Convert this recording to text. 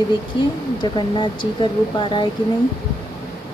देखिए जगन्नाथ जी का रूप आ रहा है कि नहीं।